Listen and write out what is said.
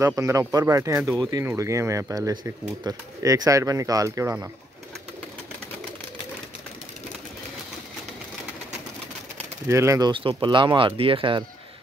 15 ऊपर बैठे हैं, 2-3 उड़ गए हुए हैं पहले से कबूतर। एक साइड पर निकाल के उड़ाना। ये लें दोस्तों, पल्ला मार दिया। खैर।